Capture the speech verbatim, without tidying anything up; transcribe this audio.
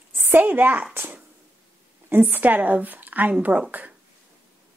Say that instead of I'm broke.